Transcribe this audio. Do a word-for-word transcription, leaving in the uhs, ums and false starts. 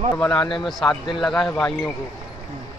बनाने में सात दिन लगा है भाइयों को।